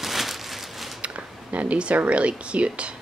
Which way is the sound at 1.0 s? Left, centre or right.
Right.